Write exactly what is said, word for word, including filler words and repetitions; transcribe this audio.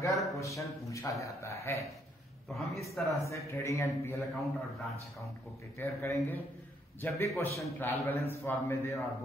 अगर क्वेश्चन पूछा जाता है तो हम इस तरह से trading and P L account और ब्रांच अकाउंट को प्रिपेयर करेंगे। जब भी question trial balance form में दे और।